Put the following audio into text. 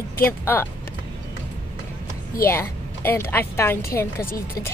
Give up. Yeah, and I find him because he's the